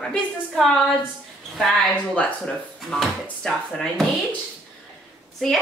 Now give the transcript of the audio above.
My business cards, bags, all that sort of market stuff that I need.